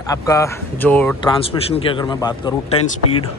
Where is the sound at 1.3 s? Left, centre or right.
Centre.